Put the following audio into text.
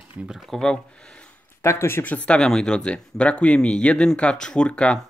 Mi brakował. Tak to się przedstawia, moi drodzy. Brakuje mi jedynka, czwórka.